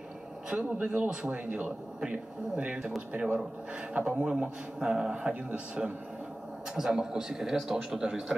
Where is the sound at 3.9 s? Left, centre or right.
Right.